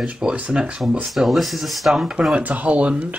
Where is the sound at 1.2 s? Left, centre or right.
Centre.